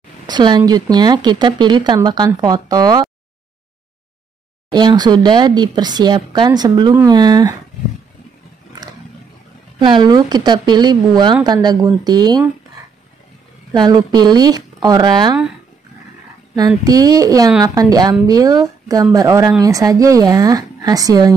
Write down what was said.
Selanjutnya kita pilih tambahkan foto yang sudah dipersiapkan sebelumnya. Lalu kita pilih buang tanda gunting, lalu pilih orang. Nanti yang akan diambil gambar orangnya saja ya hasilnya.